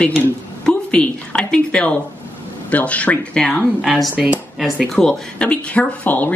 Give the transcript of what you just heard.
Big and poofy. I think they'll shrink down as they cool. Now be careful.